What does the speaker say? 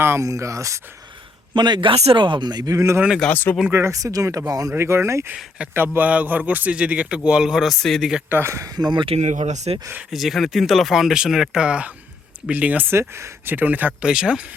আম গাছ, মানে গাছের অভাব নাই, বিভিন্ন ধরনের গাছ রোপণ করে রাখছে। জমিটা বাউন্ডারি করে নাই, একটা ঘর করছে, যেদিকে একটা গোয়াল ঘর আছে, এদিকে একটা নর্মাল টিনের ঘর আছে, এই যেখানে তিনতলা ফাউন্ডেশনের একটা বিল্ডিং আছে, সেটা উনি থাকতো এসা।